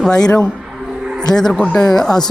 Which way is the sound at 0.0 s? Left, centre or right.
Centre.